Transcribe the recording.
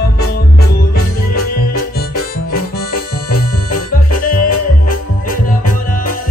Como tú de mí. Me imaginé enamorarme.